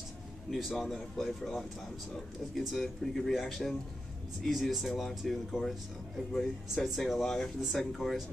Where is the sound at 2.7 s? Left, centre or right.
Centre.